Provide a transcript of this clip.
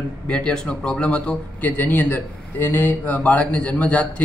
બે ટીયર્સનો પ્રોબ્લેમ હતો કે જેની અંદર એને બાળકને જન્મજાતથી.